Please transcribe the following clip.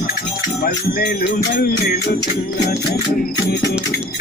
మల్లెలు మల్లెలు తెల్ల చామంతులు.